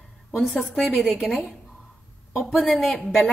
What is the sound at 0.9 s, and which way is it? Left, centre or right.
Speech, left.